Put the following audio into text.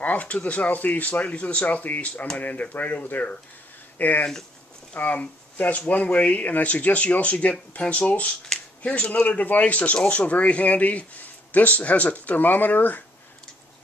Off to the southeast, slightly to the southeast, I'm going to end up right over there. And that's one way, and I suggest you also get pencils. Here's another device that's also very handy. This has a thermometer.